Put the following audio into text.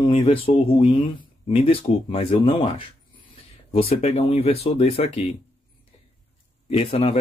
inversor ruim, me desculpe, mas eu não acho. Você pegar um inversor desse aqui, essa na